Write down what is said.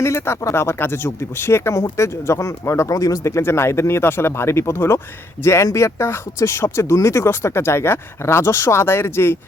নিলে তারপর আবার কাজে যোগ দিব। সে একটা মুহূর্তে যখন ডক্টর মোহাম্মদ ইউনূস দেখলেন যে না, এদের নিয়ে তো আসলে ভারী বিপদ হলো, যে এনবিআরটা হচ্ছে সবচেয়ে দুর্নীতিগ্রস্ত একটা জায়গা, রাজস্ব আদায়ের যে